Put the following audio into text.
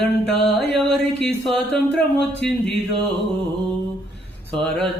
అంట ఎవరికి స్వాతంత్రం వచ్చిందిరో, స్వరాజ్యం.